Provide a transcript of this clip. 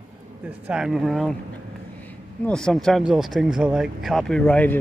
This time around. You know, sometimes those things are like copyrighted.